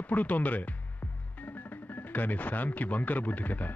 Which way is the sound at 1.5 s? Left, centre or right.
Left.